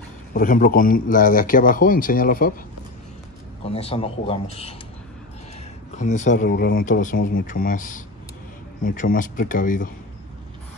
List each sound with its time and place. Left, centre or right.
0.3 s a man's voice: left
3.6 s speech: centre
5.9 s a man's voice: left